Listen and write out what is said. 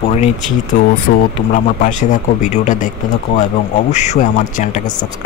পরে নিচ্ছি। তো সো তোমরা আমার পাশে থাকো, ভিডিওটা দেখতে থাকো এবং অবশ্যই আমার চ্যানেলটাকে সাবস্ক্রাইব।